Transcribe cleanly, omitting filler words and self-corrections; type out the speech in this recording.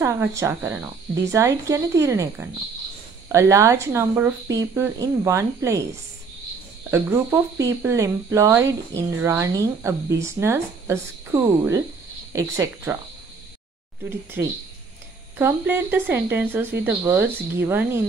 සාකච්ඡා කරනවා. Decide කියන්නේ තීරණය කරනවා. A large number of people in one place. A group of people employed in running a business, a school, etc. Activity 3. Complete the sentences with the words given in.